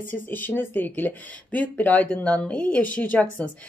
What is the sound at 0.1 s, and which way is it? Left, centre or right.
Speech, left.